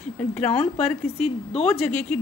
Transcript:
Ground पर किसी दो जगह की।